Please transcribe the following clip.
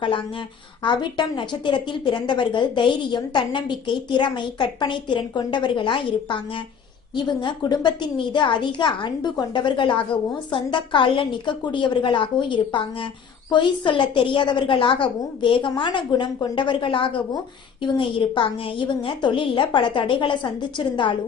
பார்க்கலாங்க. அவிட்டம் நட்சத்திரத்தில் பிறந்தவர்கள் தைரியம், தன்னம்பிக்கை, திறமை, கற்பனை திறன் கொண்டவர்களா இருப்பாங்க. இவங்க குடும்பத்தின் மீது அதிக அன்பு கொண்டவர்களாகவும் சொந்த காலில் நிற்கக்கூடியவர்களாகவும் இருப்பாங்க. பொய் சொல்ல தெரியாதவர்களாகவும் வேகமான குணம் கொண்டவர்களாகவும் இவங்க இருப்பாங்க. இவங்க தொழிலில் பல தடைகளை சந்திச்சிருந்தாலும்.